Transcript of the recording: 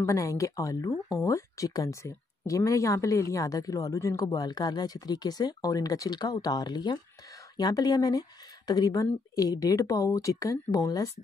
बनाएंगे आलू और चिकन से। ये मैंने यहाँ पे ले लिया आधा किलो आलू, जिनको बॉयल कर लिया अच्छे तरीके से और इनका छिलका उतार लिया। यहाँ पे लिया मैंने तकरीबन 1-1.5 पाव चिकन बोनलेस।